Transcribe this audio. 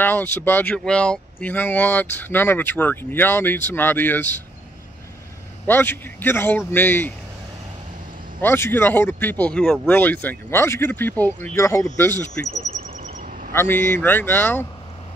Balance the budget. Well, you know what? None of it's working. Y'all need some ideas. Why don't you get a hold of me? Why don't you get a hold of people who are really thinking? Why don't you get a hold of business people? I mean, right now,